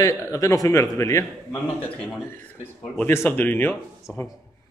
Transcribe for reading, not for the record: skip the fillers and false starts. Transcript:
هذا non-fumeur تبان لي. ممنوع التدخين هون. وهذه salle de réunion صح.